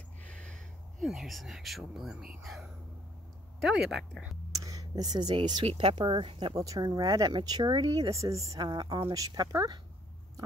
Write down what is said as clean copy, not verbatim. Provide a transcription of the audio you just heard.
And there's an actual blooming dahlia back there. This is a sweet pepper that will turn red at maturity. This is Amish pepper.